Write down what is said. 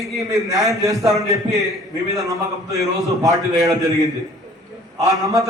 మీరు న్యాయం చేస్తారని చెప్పి మీ మీద నమ్మకంతో ఈ రోజు పార్టీలు వేయడం జరిగింది. ఆ నమ్మకం.